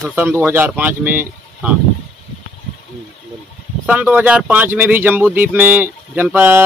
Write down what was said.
सन 2005 में, हाँ, सन 2005 में भी जम्बूद्वीप में जनपद।